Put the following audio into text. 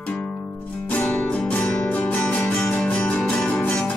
(no speech)